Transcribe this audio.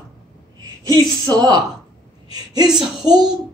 He saw his whole